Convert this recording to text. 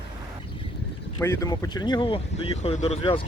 Ми їдемо по Чернігову, доїхали до розв'язки.